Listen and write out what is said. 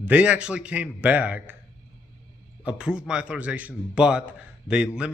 They actually came back, approved my authorization, but they